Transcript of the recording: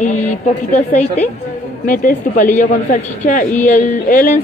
Y poquito aceite, metes tu palillo con tu salchicha y él en